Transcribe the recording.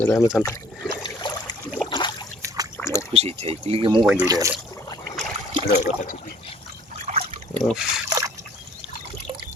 আমি জানতে। খুশি চাই লিগে মোবাইল উড়ে গেল, কথা ঠিক। উফ।